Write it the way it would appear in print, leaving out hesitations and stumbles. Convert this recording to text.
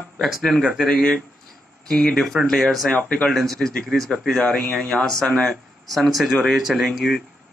Explain करते रहिए कि डिफरेंट लेयर्स हैं, optical densities decrease करती जा रही हैं, यहाँ सन है, सन से जो रेज चलेंगी।